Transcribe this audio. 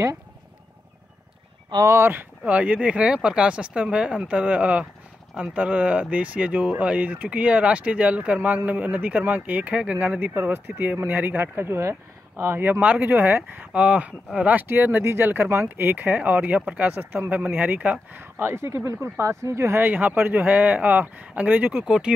है। और ये देख रहे हैं प्रकाश स्तंभ है, अंतरदेशीय जो ये चूँकि यह राष्ट्रीय जल क्रमांक नदी क्रमांक 1 है, गंगा नदी पर अवस्थित ये मनिहारी घाट का जो है यह मार्ग जो है राष्ट्रीय नदी जल क्रमांक 1 है और यह प्रकाश स्तंभ है मनिहारी का। इसी के बिल्कुल पास ही जो है यहाँ पर जो है अंग्रेजों की कोठी।